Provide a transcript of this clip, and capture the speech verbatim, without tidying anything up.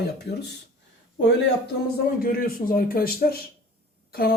Yapıyoruz. Öyle yaptığımız zaman görüyorsunuz arkadaşlar. Kanal.